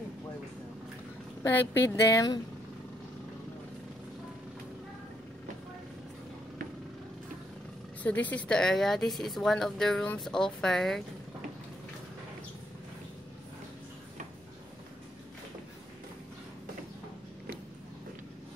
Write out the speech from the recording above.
But I feed them. So this is the area. This is one of the rooms offered.